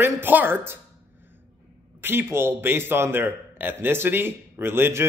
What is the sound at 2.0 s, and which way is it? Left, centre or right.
Speech, right.